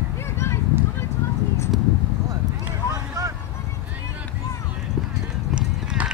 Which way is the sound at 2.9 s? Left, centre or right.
Right.